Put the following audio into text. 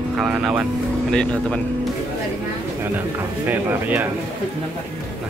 Kalangan awan. Ada yuk teman. Ada kafetaria. Nah,